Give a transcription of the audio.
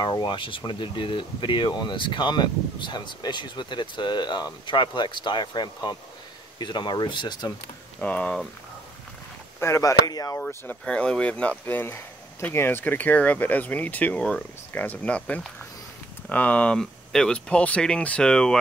Power wash. Just wanted to do the video on this Comet. I was having some issues with it. It's a triplex diaphragm pump. Use it on my roof system. Had about 80 hours, and apparently we have not been taking as good a care of it as we need to, or these guys have not been. It was pulsating, so